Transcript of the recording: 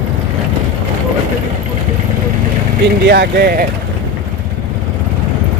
India Gate.